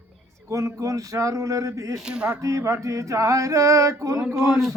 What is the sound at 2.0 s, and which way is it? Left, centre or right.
Chant, centre.